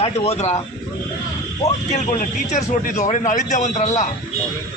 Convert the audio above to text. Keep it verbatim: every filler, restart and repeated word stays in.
ದಾಟಿ ಹೋದ್ರ? ಓಟ್ ಕೇಳ್ಕೊಳ್ಳಿ. ಟೀಚರ್ಸ್ ಓಟಿದ್ದು, ಅವರೇನು ಅವಿದ್ಯಾವಂತರಲ್ಲ.